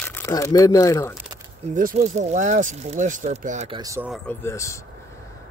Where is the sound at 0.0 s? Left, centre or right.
Centre.